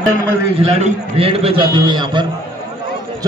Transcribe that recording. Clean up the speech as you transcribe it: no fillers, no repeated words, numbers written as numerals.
Number के खिलाड़ी red पे जाते हुए यहाँ पर।